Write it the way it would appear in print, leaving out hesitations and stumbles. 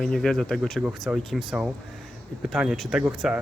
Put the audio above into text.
I nie wiedzą tego, czego chcą i kim są. I pytanie, czy tego chcę?